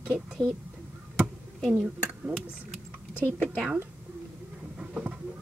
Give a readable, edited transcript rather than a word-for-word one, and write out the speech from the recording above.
Get tape and you, oops, tape it down.